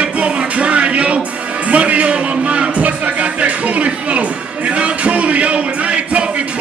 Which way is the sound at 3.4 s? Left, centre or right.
Right.